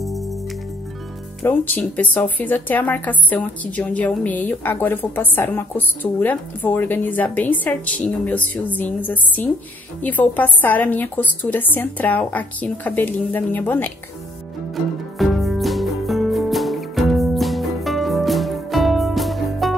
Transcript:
Prontinho, pessoal, fiz até a marcação aqui de onde é o meio. Agora eu vou passar uma costura, vou organizar bem certinho meus fiozinhos assim, e vou passar a minha costura central aqui no cabelinho da minha boneca.